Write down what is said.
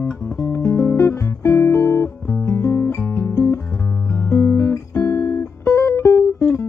(no speech)